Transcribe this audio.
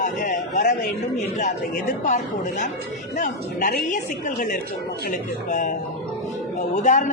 வர வேண்டும் என்ற அந்த எதிர்பார்ப்போடு தான். நிறைய சிக்கல்கள் இருக்கு மக்களுக்கு. இப்போ உதாரண.